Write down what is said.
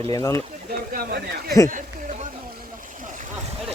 എന്നൊന്ന്.